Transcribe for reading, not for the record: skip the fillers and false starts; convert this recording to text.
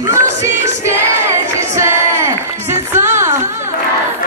Musisz wiedzieć, że co?